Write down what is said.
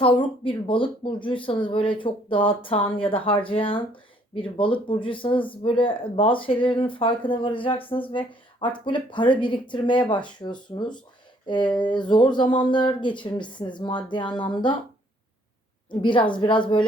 Savruk bir balık burcuysanız, böyle çok dağıtan ya da harcayan bir balık burcuysanız böyle bazı şeylerin farkına varacaksınız ve artık böyle para biriktirmeye başlıyorsunuz. Zor zamanlar geçirmişsiniz maddi anlamda. Biraz biraz böyle.